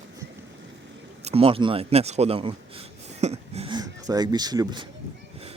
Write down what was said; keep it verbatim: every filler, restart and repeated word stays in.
Можна навіть не сходами. Хто як більше любить.